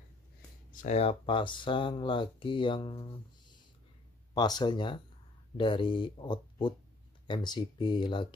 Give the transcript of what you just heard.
Saya pasang lagi yang fasenya dari output MCB lagi.